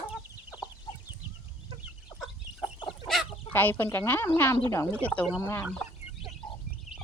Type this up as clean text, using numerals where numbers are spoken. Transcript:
ไก่เพิ่นก็งามงามพี่น้องมีแต่ตัวงามๆ